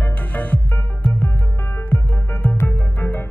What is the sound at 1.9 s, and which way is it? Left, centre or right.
Music, left.